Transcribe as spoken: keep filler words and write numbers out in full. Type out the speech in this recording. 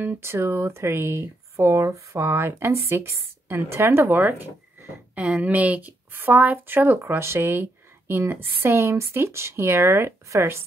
Two, three, four, five and six, and turn the work and make five treble crochet in same stitch here, first.